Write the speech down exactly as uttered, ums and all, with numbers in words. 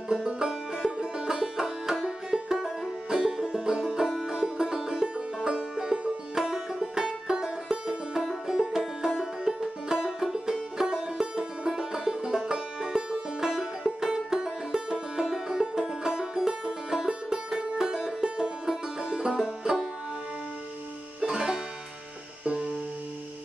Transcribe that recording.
(no speech)